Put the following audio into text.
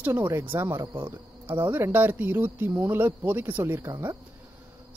ஒரு எக்ஸாம் வரப்போகுது. அதாவது 2023 இப்போதைக்கு சொல்லியிருக்காங்க.